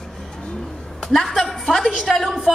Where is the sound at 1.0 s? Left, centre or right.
Centre.